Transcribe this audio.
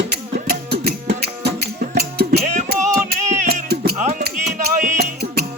এ মনের আঙ্গিনাই।